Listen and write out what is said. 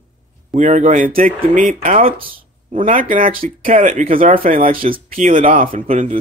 We are going to take the meat out. We're not going to actually cut it because our family likes to just peel it off and put it into the